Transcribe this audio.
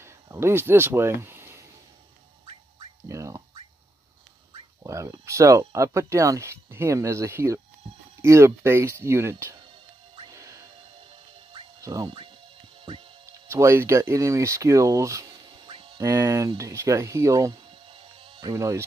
At least this way, you know, we'll have it. So I put down him as a healer based unit. So that's why he's got enemy skills and he's got heal, even though he's